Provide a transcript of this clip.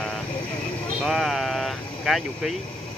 Có cá du ký.